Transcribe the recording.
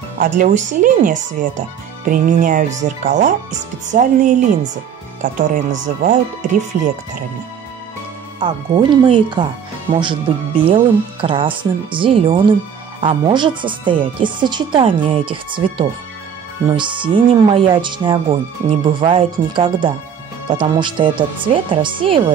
А для усиления света применяют зеркала и специальные линзы, которые называют рефлекторами. Огонь маяка может быть белым, красным, зеленым, а может состоять из сочетания этих цветов. Но синим маячный огонь не бывает никогда, потому что этот цвет рассеивается.